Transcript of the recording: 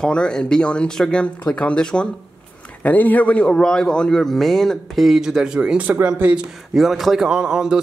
Corner and be on Instagram. Click on this one. And in here, when you arrive on your main page, that is your Instagram page, you're gonna click on those.